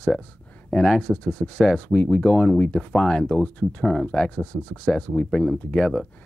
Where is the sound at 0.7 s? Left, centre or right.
Centre.